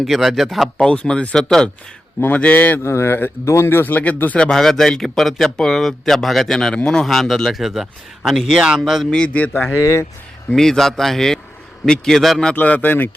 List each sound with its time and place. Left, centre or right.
0.0 s speech: centre
1.0 s speech: left
2.3 s speech: left
2.8 s speech: left
3.9 s speech: left
4.4 s speech: centre
9.0 s speech: centre
9.7 s speech: left
10.5 s speech: centre
12.5 s speech: left